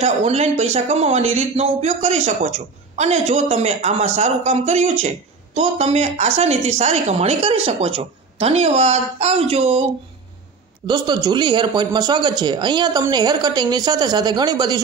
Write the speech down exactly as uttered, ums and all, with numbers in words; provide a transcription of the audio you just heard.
Online પૈસા કમાવાની રીતનો ઉપયોગ કરી શકો છો અને જો તમે આમાં સારું કામ કર્યું છે તો તમે આસાનીથી સારી કમાણી કરી શકો છો. ધન્યવાદ, આવજો. દોસ્તો, જુલી હેર પોઈન્ટમાં સ્વાગત છે. અહીંયા તમને હેર કટિંગની સાથે સાથે ઘણી બધી.